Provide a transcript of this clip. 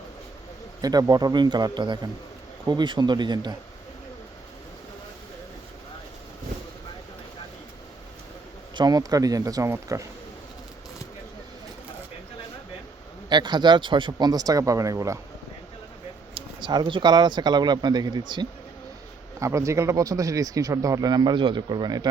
এটা bottle green কালারটা দেখেন, খুবই সুন্দর ডিজাইনটা, চমৎকার ডিজাইনটা, চমৎকার। 1650 টাকা পাবেন এগুলা। আচ্ছা, আর কিছু কালার আছে, কালারগুলো আপনার দেখে দিচ্ছি। আপনার যে কালারটা পছন্দ সেটা স্ক্রিনশট দিয়ে হটলাইন নাম্বারে যোগাযোগ করবেন। এটা।